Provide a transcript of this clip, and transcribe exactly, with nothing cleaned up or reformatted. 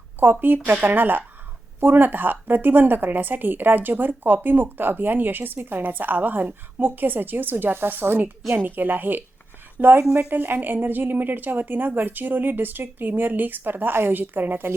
Copy प्रकरणाला पूर्णतः प्रतिबंध करण्यासाठी राज्यभर कॉपीमुक्त अभियान यशस्वी करण्याचं आवाहन मुख्य सचिव सुजाता सौनिक यांनी केलं आहे. Lloyd metal and energy लिमिटेडच्या वतीनं गडचिरोली district premier league स्पर्धा आयोजित करण्यात आली.